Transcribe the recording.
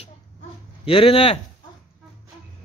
Yerine.